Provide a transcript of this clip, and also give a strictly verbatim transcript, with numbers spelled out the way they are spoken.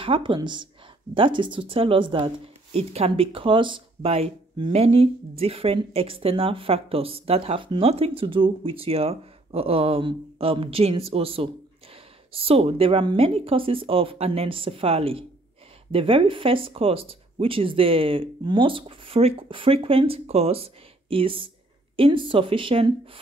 Happens. That is to tell us that it can be caused by many different external factors that have nothing to do with your um, um, genes also. So there are many causes of anencephaly. The very first cause, which is the most frequ- frequent cause, is insufficient.